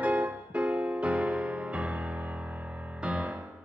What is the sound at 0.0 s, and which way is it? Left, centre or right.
Music, right.